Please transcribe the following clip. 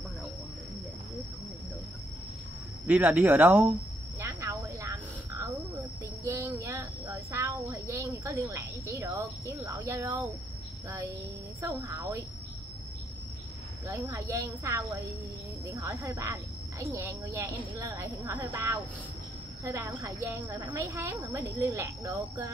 Bắt đầu còn điện về biết không điện được. Đi là đi ở đâu? Dạ đầu thì làm ở Tiền Giang vậy á, rồi sau thời gian thì có liên lạc với chị được, chỉ gọi Zalo rồi số điện thoại, rồi thời gian sau rồi điện thoại thuê bao ở nhà, người nhà em điện lên lại điện thoại thuê bao thời gian rồi khoảng mấy tháng rồi mới điện liên lạc được.